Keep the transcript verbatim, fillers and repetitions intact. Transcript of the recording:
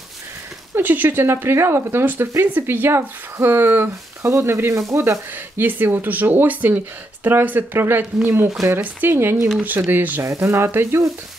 Ну, чуть-чуть она привяла, потому что, в принципе, я в холодное время года, если вот уже осень, стараюсь отправлять не мокрые растения, они лучше доезжают. Она отойдет.